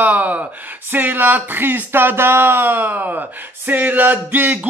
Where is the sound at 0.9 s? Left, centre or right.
Right.